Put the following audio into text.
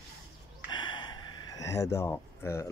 هذا.